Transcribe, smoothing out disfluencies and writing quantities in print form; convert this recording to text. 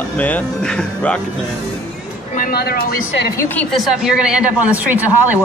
Man. Rocket Man. My mother always said, if you keep this up, you're going to end up on the streets of Hollywood.